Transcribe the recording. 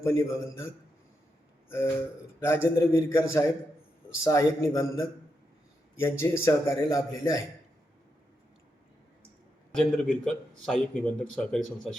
उपनिबंधक, राजेंद्र विरकर साहेब सहाय्यक निबंधक यांचे सहकार्य लाभलेले आहे. राजेंद्र विरकर, सहाय्यक निबंधक, सहकारी संस्था.